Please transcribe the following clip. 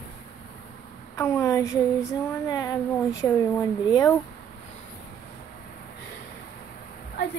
I want to show you someone that I've only showed in one video. I think.